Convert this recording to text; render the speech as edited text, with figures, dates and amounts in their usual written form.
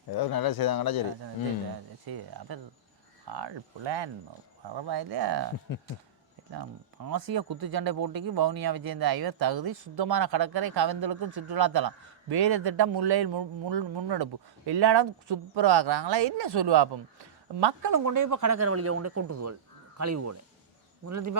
ஏதோ நல்லா செய்தாங்கன்னா சரி. சரி, அவர் ஆள் பிளான் பரவாயில்லையா. எல்லாம் ஆசிய குத்துச்சண்டை போட்டிக்கு வவுனியாவை சேர்ந்த ஐவர் தகுதி. சுத்தமான கடற்கரை கவர்ந்தலுக்கும் சுற்றுலாத்தலம். வேலை திட்டம் முல்லையில் முன்னெடுப்பு. எல்லா இடம் சூப்பராகிறாங்களா என்ன சொல்லுவாப்பம். மக்களும் கொண்டே இப்போ கடற்கரை வழியாக கொண்டே கொட்டுதுவல் கழிவு கூட முல்லைத்தீவு.